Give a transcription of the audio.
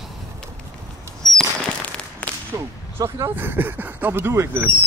Zo, zag je dat? Dat bedoel ik dus.